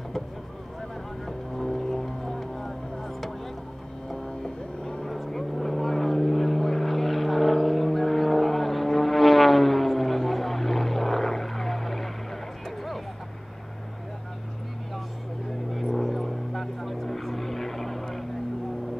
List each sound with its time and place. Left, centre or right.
1.2 s music: centre
4.1 s vehicle: left
5.0 s vehicle: centre
15.7 s vehicle: centre